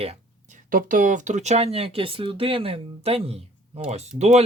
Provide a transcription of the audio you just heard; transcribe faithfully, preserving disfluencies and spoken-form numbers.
Тобто втручання якоїсь людини, та ні. Ось, доля.